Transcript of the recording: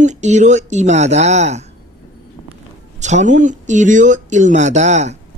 इरो इमादा, छनुन इर्यो इल्मादा।